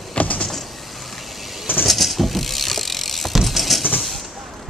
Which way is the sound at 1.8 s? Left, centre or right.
Centre.